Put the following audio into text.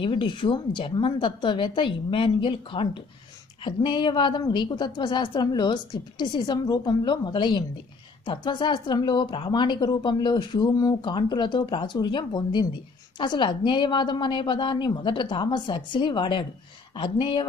David Hume, German తత్వవేత్త Immanuel can't. అజ్ఞేయవాదం Greek తత్వశాస్త్రంలో scepticism రూపంలో మొదలయ్యింది. తత్వశాస్త్రంలో ప్రామాణిక రూపంలో హ్యూము, కాంటులతో ప్రాచుర్యం పొందింది. అసలు అజ్ఞేయవాదం అనే పదాన్ని మొదట థామస్ హక్స్లీ వాడాడు. అజ్ఞేయ.